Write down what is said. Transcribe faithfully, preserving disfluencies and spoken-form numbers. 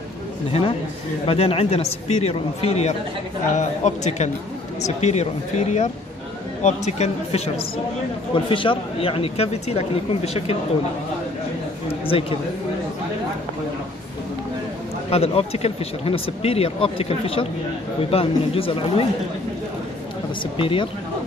اللي هنا. بعدين عندنا superior و inferior optical، superior و inferior optical fissures، وال fissure يعني cavity لكن يكون بشكل طولي زي كذا. هذا ال optical fissure. هنا superior optical fissure ويبان من الجزء العلوي، هذا superior.